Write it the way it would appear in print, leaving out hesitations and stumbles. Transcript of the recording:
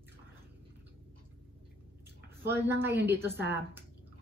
Fall na ngayon dito sa